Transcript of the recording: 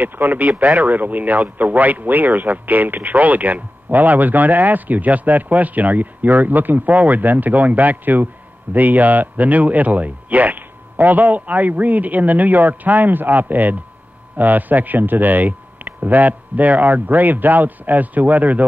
It's going to be a better Italy now that the right wingers have gained control again. Well, I was going to ask you just that question. You're looking forward then to going back to the new Italy? Yes. Although I read in the New York Times op-ed section today that there are grave doubts as to whether